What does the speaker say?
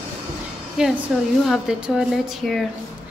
Yeah, so you have the toilet here.